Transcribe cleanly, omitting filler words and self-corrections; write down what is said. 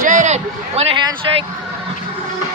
Jaden, want a handshake?